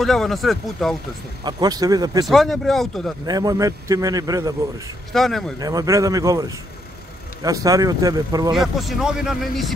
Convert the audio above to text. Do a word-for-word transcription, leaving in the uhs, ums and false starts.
Dozvoljava na sred puta auto stoji. A ko ste vi da pitate? Sklanja bre auto da. Nemoj me, ti meni bre da govoriš. Šta nemoj? Nemoj bre da mi govoriš. Ja stariji od tebe, prvo lepo. Iako si novinar, ne nisi.